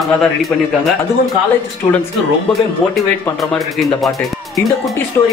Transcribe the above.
தான் ரெடி பண்ணிருக்காங்க. அதுவும் காலேஜ் ஸ்டூடெண்ட்ஸ்க்கு ரொம்பவே மோட்டிவேட் பண்ற மாதிரி இருக்கு இந்த பாட்டு. இந்த குட்டி ஸ்டோரி.